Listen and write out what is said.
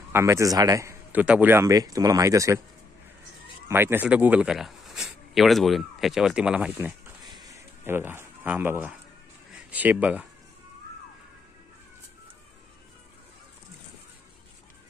आंब्याचं झाड आहे, तोतापुरी आंबे, तुम्हाला माहीत असेल, माहीत नसेल तर गुगल करा, एवढंच बोलेन, ह्याच्यावरती मला माहीत नाही. हे बघा हा आंबा बघा, शेप बघा.